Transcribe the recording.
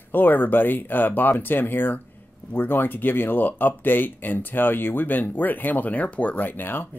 Hello, everybody. Bob and Tim here. We're going to give you a little update and tell you we're at Hamilton Airport right now.